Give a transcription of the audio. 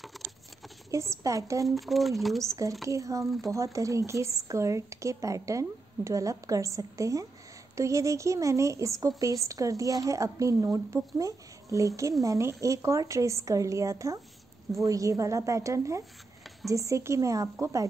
इस पैटर्न को यूज़ करके हम बहुत तरह के स्कर्ट के पैटर्न डेवलप कर सकते हैं। तो ये देखिए, मैंने इसको पेस्ट कर दिया है अपनी नोटबुक में, लेकिन मैंने एक और ट्रेस कर लिया था, वो ये वाला पैटर्न है, जिससे कि मैं आपको पैटर्न।